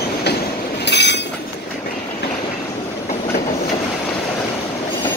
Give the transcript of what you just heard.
(no speech)